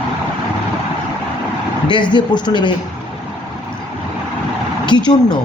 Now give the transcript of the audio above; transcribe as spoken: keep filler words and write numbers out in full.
Dash দিয়ে প্রশ্ন নেবে, কী জন্য?